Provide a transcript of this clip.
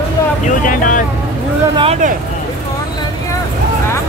News and art. News and art है।